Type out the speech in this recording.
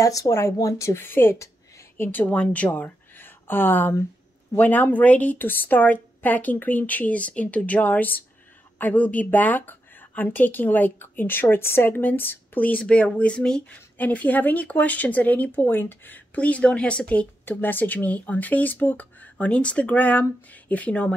That's what I want to fit into one jar. When I'm ready to start packing cream cheese into jars, I will be back. I'm taking like in short segments. Please bear with me. And if you have any questions at any point, please don't hesitate to message me on Facebook, on Instagram. If you know my